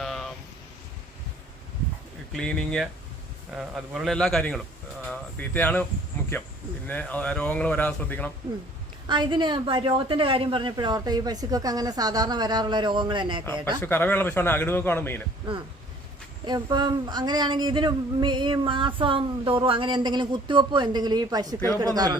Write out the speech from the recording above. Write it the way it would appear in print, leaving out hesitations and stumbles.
Cleaning, അതുപോലുള്ള എല്ലാ കാര്യങ്ങളും. തീറ്റയാണ് മുഖ്യം. പിന്നെ രോഗങ്ങൾ വരാതെ ശ്രദ്ധിക്കണം. ഇതിന് രോഗത്തിന്റെ കാര്യം പറഞ്ഞപ്പോഴോർത്ത, ഈ പശുക്കൾക്ക് അങ്ങനെ സാധാരണ വരാറുള്ള രോഗങ്ങൾ തന്നെയൊക്കെ കേട്ടോ. പശു കറവയുള്ള പശുവാണ്, അകിടുവെക്കാണ് മെയിൻ. ഇപ്പം അങ്ങനെയാണെങ്കിൽ ഇതിന് ഈ മാസം തോറും അങ്ങനെ എന്തെങ്കിലും കുത്തിവെപ്പോ എന്തെങ്കിലും ഈ പശുക്കൾക്ക് എടുക്കാറുണ്ടോ?